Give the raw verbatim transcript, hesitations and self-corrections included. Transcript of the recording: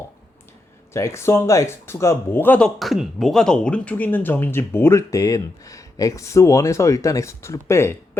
자, 엑스원과 엑스투가 뭐가 더 큰, 뭐가 더 오른쪽에 있는 점인지 모를 땐 엑스원에서 일단 엑스투를 빼.